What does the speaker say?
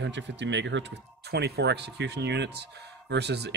850 megahertz with 24 execution units versus